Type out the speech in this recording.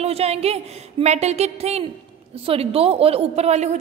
हो जाएंगे, मेटल के 3 सॉरी 2 और ऊपर वाले हो।